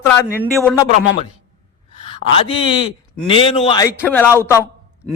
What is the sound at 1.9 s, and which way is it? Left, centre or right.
A man's voice, centre.